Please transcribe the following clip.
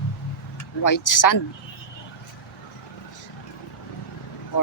White sand.